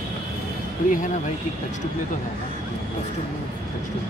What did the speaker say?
और ये है ना भाई कि touch to play तो है ना? Touch to play. Touch to.